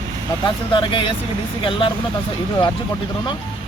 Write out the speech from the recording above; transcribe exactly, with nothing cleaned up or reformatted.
ನಾವು ತಹಸೀಲ್ದಾರ್ಗೆ, ಎ ಸಿಗೆ, ಡಿ ಸಿಗೆ ಎಲ್ಲರಿಗೂ ತಸ ಇದು ಅರ್ಜಿ ಕೊಟ್ಟಿದ್ರು.